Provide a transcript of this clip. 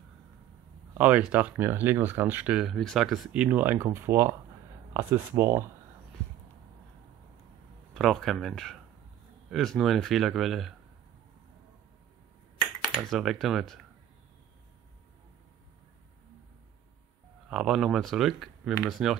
Aber ich dachte mir, legen wir es ganz still. Wie gesagt, es ist eh nur ein Komfort-Accessoire. Braucht kein Mensch. Ist nur eine Fehlerquelle. Also weg damit. Aber nochmal zurück, wir müssen ja auch